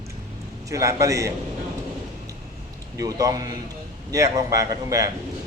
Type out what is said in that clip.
ชื่อร้านป้าลี อยู่ตรง แยกโรงพยาบาลกระทุ่มแบน